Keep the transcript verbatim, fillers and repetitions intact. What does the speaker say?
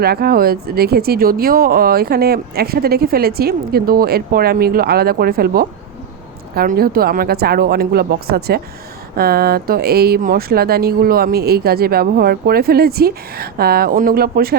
রাখা হয়ে রেখেছি, যদিও এখানে একসাথে রেখে ফেলেছি, কিন্তু এরপরে আমি এগুলো আলাদা করে ফেলবো, কারণ যেহেতু আমার কাছে আরও অনেকগুলো বক্স আছে। তো এই মশলাদানিগুলো আমি এই কাজে ব্যবহার করে ফেলেছি, অন্যগুলো পরিষ্কার।